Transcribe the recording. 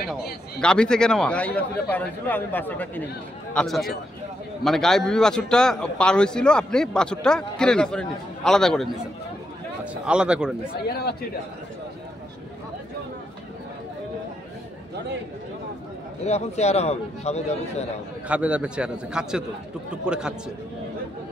গাভী থেকে নেওয়া? গাই বাছুরে পার হয়েছিল, আমি বাচ্চাটা কিনে নিয়েছি। আচ্ছা আচ্ছা, মানে গায়ে বিবি বাছুরটা পার হয়েছিল, আপনি বাছুরটা কিনে নিয়েছেন, আলাদা করে নিয়েছেন। আচ্ছা, আলাদা করে নিয়েছেন। এটা এখন চেহারা হবে, খাবে দাবে চেহারা হবে। খাবে দাবে চেহারা আছে, খাচ্ছে তো, টুকটুক করে খাচ্ছে।